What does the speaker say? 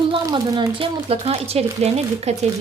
Kullanmadan önce mutlaka içeriklerine dikkat ediyorum.